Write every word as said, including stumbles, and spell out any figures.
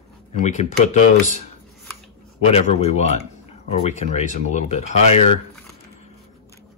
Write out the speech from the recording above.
And we can put those whatever we want, or we can raise them a little bit higher.